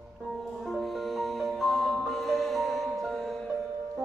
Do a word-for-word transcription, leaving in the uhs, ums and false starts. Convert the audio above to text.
Born in a manger.